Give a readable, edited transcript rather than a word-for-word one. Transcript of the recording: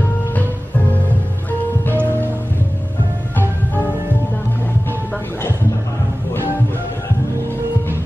Ibang klase, ibang klase.